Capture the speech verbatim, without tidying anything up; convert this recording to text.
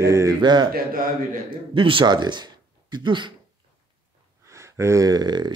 Ve daha verelim. Bir müsaade et. Bir dur. Ee,